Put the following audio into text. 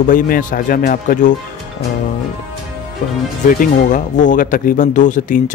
Dubai में Sharjah में आपका जो वेटिंग होगा वो होगा तकरीबन 2 से 3।